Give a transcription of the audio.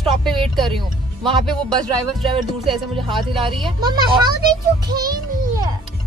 Stop पे wait कर रही हूँ, वहाँ पे वो बस ड्राइवर दूर से ऐसे मुझे हाथ हिला रही है। Mama, how did you came here?